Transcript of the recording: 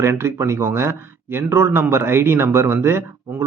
Entry பண்ணிக்கோங்க. Enrol number, ID number வந்து உங்களோட.